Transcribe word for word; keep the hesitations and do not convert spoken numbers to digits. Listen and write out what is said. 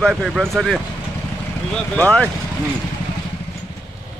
Bye phei branch ani. Bye.